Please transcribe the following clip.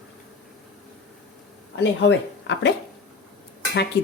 અને હવે આપણે ઢાંકી.